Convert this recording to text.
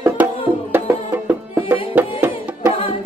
(no speech)